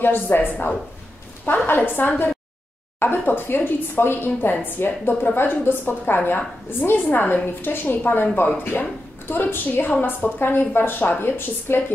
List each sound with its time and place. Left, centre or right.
0.0 s a woman's voice: left